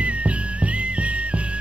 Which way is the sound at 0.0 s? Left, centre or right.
Right.